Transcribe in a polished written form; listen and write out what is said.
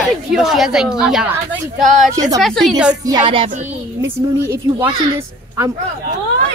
But she has a yacht. She does. She has the biggest yacht ever. Miss Mooney, if you're watching this, I'm.